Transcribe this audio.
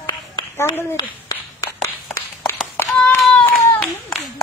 താങ്കൾ വരും.